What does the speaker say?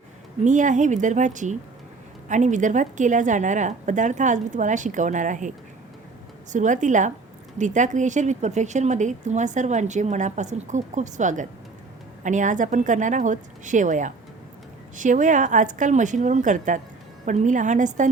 मी आहे विदर्भाची आणि विदर्भात केला जाणारा पदार्थ आज मी तुम्हाला शिकवणार आहे. सुरुवातीला रीता क्रिएशन विथ परफेक्शनमध्ये तुम्हा सर्वांचे मनापासून खूप खूप स्वागत. आणि आज आपण करणार आहोत शेवया. शेवया आजकाल मशीनवरून करतात, पण मी लहान असताना.